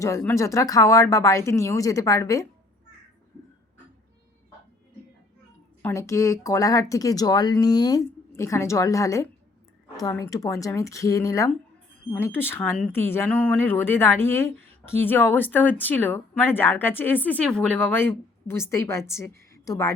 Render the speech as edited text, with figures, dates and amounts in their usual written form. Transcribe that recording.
মানে যতটা খাওয়ার বা বাড়িতে নিয়েও যেতে পারবে। অনেকে কোলাঘাট থেকে জল নিয়ে এখানে জল ঢালে। তো আমি একটু পঞ্চামৃত খেয়ে নিলাম, মানে একটু শান্তি যেন, মানে রোদে দাঁড়িয়ে কী যে অবস্থা হচ্ছিলো, মানে যার কাছে এসেছি সে ভোলে বাবাই বুঝতেই পারছে। তো বাড়ি।